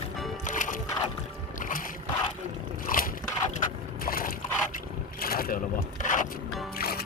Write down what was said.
หลายเติบแล้วบ่?